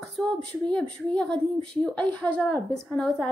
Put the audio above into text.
بشوية بشوية غادي يمشيو. اي حاجة ربي سبحانه وتعالى.